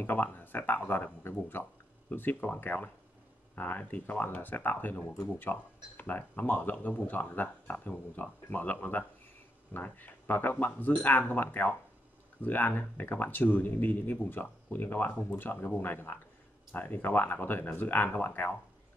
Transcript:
Các bạn sẽ tạo ra được một cái vùng chọn. Giữ Shift các bạn kéo này. Đấy, thì các bạn là sẽ tạo thêm được một cái vùng chọn. Đấy, nó mở rộng cái vùng chọn này ra, tạo thêm một vùng chọn, mở rộng nó ra. Đấy. Và các bạn giữ Alt các bạn kéo, giữ Alt nhé, để các bạn trừ đi những cái vùng chọn, cũng như các bạn không muốn chọn cái vùng này chẳng hạn. Đấy, thì các bạn là có thể là giữ Alt các bạn kéo.